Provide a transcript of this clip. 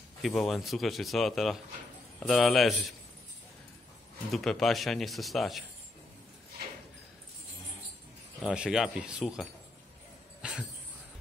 Chyba łańcucha czy co, a teraz leży. Dupę pasia, nie chce stać. A się gapi, słucha.